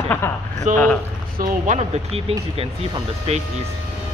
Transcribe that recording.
So one of the key things you can see from the space is